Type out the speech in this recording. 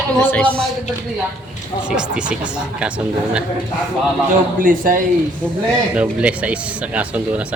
Size 66, kasundo na. Doble size. Doble. Doble size sa kasundo na sa.